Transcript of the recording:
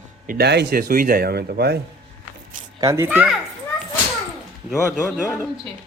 એ ડાય છે, સુઈ જાય અમે તો ભાઈ. કાંદી ત્યાં જો જો જો જો. છે.